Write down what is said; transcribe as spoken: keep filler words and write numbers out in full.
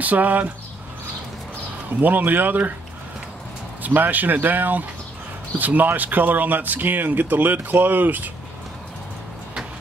Side, one on the other, smashing it down. Get some nice color on that skin. Get the lid closed.